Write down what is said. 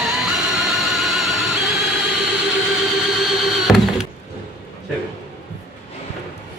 Çevir.